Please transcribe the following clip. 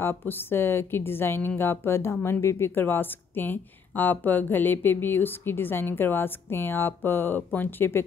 आप उसकी डिज़ाइनिंग आप दामन पे भी करवा सकते हैं, आप गले पे भी उसकी डिज़ाइनिंग करवा सकते हैं, आप पोंचे पे।